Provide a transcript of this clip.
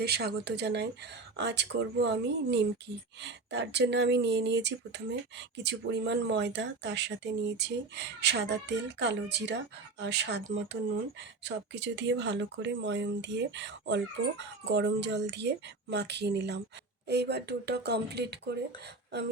স্বাগত জানাই। আজ করব আমি নিমকি। তার জন্য আমি নিয়ে নিয়েছি প্রথমে কিছু পরিমাণ ময়দা, তার সাথে নিয়েছি সাদা তেল, কালো জিরা আর স্বাদ মতো নুন। সব কিছু দিয়ে ভালো করে ময়ম দিয়ে অল্প গরম জল দিয়ে মাখিয়ে নিলাম। এইবার ডোটা কমপ্লিট করে আমি।